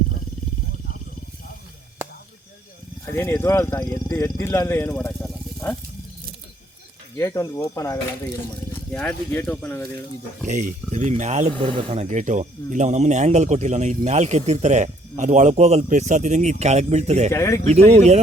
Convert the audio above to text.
ಅದೇನು ಎದ್ದೊಳಲ್ತ, ಎದ್ದಿಲ್ಲ ಅಂದರೆ ಏನು ಮಾಡೋಕ್ಕಲ್ಲ. ಹಾಂ, ಗೇಟ್ ಒಂದು ಓಪನ್ ಆಗಲ್ಲ ಅಂದರೆ ಏನು ಮಾಡೋದಿಲ್ಲ. ಯಾರ್ದು ಗೇಟ್ ಓಪನ್ ಆಗೋದು ಹೇಳು? ಏಯ್ ರವಿ, ಮ್ಯಾಲಕ್ಕೆ ಬರ್ಬೇಕಣ್ಣ ಗೇಟು. ಇಲ್ಲ, ನಮ್ಮನ್ನ ಆ್ಯಂಗಲ್ ಕೊಟ್ಟಿಲ್ಲ. ಇದು ಮ್ಯಾಲ್ ಕೆತ್ತಿರ್ತಾರೆ, ಅದು ಒಳಕೋಗಲ್ಲಿ ಪ್ರೆಸ್ ಆಗ್ತಿದಂಗೆ ಇದು ಕೆಳಗೆ ಬೀಳ್ತದೆ. ಕೆಳಗಡೆ. ಇದು ಏನೋ.